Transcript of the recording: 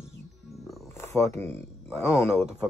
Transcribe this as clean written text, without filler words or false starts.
Fucking, I don't know what the fuck.